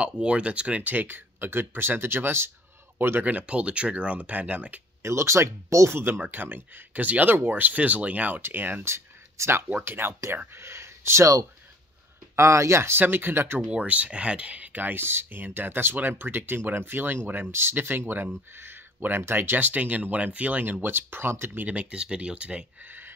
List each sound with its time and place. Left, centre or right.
0.0 s speech: centre
5.0 s speech: right
5.9 s speech: right
8.8 s a sound: right
9.7 s speech: right
12.4 s speech: right
13.6 s speech: centre; by 21.6 s right
21.6 s speech: centre
22.8 s a sound: right